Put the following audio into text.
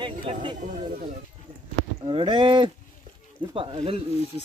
Ready.